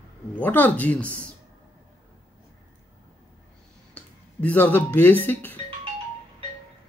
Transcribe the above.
What are genes? These are the basic